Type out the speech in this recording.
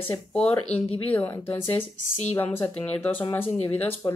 Por individuo. Entonces, si vamos a tener dos o más individuos, pues.